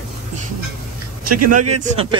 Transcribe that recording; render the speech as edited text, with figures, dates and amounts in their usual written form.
Chicken nuggets.